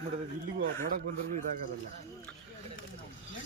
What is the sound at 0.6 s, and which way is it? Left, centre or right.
Speech, right.